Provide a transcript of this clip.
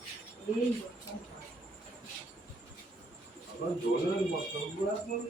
এই।